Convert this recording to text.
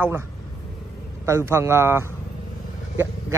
Nè, từ phần.